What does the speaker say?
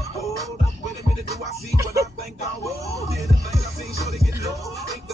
Hold up, wait a minute, do I see what I think I will? Did the thing I seen, sure they get low. Ain't the